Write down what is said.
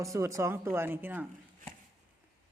สูตรสองตัวนี่พี่น้อง